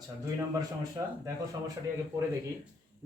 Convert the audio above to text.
আচ্ছা, 2 নম্বর সমস্যা দেখো, সমস্যাটি আগে পড়ে দেখি।